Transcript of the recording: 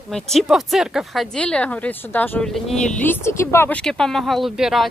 Мы типа в церковь ходили, говорит, что даже не листики бабушке помогал убирать.